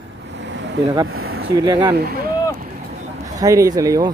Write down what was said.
นี่นะครับ ชีวิตแรงงาน ไทยในอิสราเอล